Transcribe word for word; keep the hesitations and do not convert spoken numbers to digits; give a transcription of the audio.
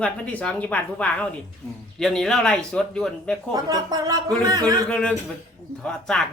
วดวันที่สองอยู่บ้านผู้ว่าเฮานี่ เดี๋ยวนี้เราไล่สดอยวนแม่โค ปักล็อกปักล็อก กลึกกลึกกลึกถอดซาก